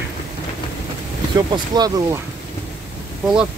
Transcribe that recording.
Все поскладывала. Палатку.